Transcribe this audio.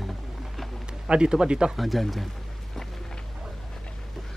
Ah, dito ba? Dito? Ah, dyan, dyan.